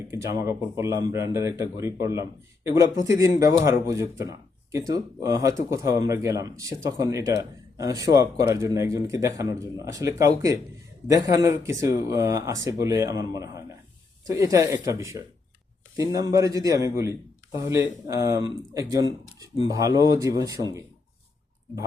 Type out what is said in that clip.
জামা কাপড় পরলাম, ব্র্যান্ডের একটা ঘড়ি পরলাম, এগুলো প্রতিদিন ব্যবহার উপযুক্ত না। কিন্তু হয়তো কোথাও আমরা গেলাম, সে তখন এটা শো আপ করার জন্য, একজনকে দেখানোর জন্য। আসলে কাউকে দেখানোর কিছু আছে বলে আমার মনে হয় না। তো এটা একটা বিষয়। 3 নম্বরে যদি আমি বলি, তাহলে একজন ভালো জীবনসঙ্গী।